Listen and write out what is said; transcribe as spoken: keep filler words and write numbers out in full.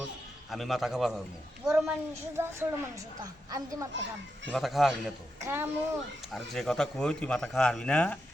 আমি মাথা খাবার পারবো। বড় মানুষ যা, ছোট মানুষ তা, আমি তো মাথা খাম। তুই মাথা খাওয়াবি না তো? খামু। আর যে কথা কই, তুই মাথা খাওয়াবি না।